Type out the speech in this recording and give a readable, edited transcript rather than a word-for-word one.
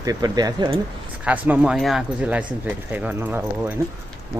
Paper दिएको थियो, होइन। खासमा म यहाँ आएको चाहिँ लाइसेन्स भेरिफाई गर्नलाई हो, होइन। म।